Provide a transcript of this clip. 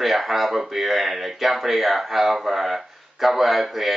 A hell of a beer, and it's definitely a hell of a double IPA.